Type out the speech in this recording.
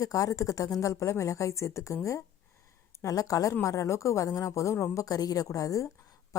காரத்துக்கு தகுந்தால் போல் மிளகாய் சேர்த்துக்குங்க. நல்லா கலர் மாறுற அளவுக்கு வதங்கினா போதும், ரொம்ப கருகிடக்கூடாது.